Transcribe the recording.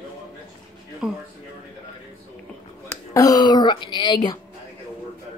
Oh, rotten egg.